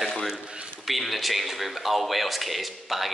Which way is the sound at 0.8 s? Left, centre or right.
Centre.